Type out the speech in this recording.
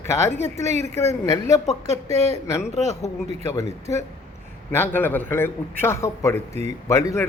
காரியத்தில் இருக்கிற நல்ல பக்கத்தை நன்றாக ஊன்றி கவனித்து நாங்கள் அவர்களை உற்சாகப்படுத்தி வழிநடத்த.